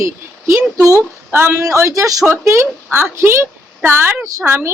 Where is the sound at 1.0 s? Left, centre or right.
Right.